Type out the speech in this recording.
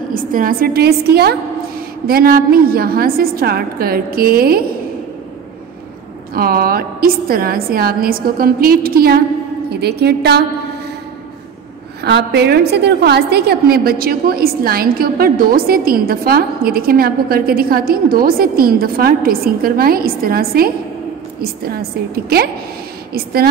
इस तरह से ट्रेस किया। Then आपने यहाँ से स्टार्ट करके और इस तरह से आपने इसको कंप्लीट किया। ये देखिए टा। आप पेरेंट्स से दरख्वास्त है कि अपने बच्चे को इस लाइन के ऊपर 2 से 3 दफ़ा, ये देखिए मैं आपको करके दिखाती हूँ, 2 से 3 दफ़ा ट्रेसिंग करवाएं इस तरह से, इस तरह से, ठीक है, इस तरह।